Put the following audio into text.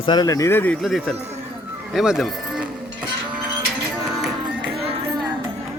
సరేలేండి, ఇదే ఇట్లా తీస్తాను. ఏమద్దాం.